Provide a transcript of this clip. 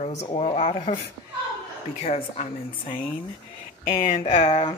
Rose oil out of because I'm insane. And